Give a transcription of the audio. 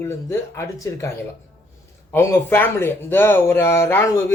விழுந்து அடிச்சிருக்காங்களாம். அவங்க ஃபேமிலி, இந்த ஒரு இராணுவ.